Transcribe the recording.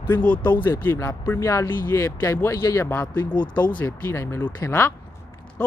သွင်းဂိုး30ပြည့်မလား။ Premier League ရဲ့ပြိုင်ပွဲအရက်ရက်မှာသွင်းဂိုး30ပြည့်နိုင်မယ်လို့ထင်လား။